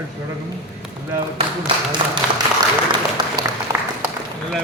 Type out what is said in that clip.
தொடரும். எல்லாவற்றுக்கும். எல்லா.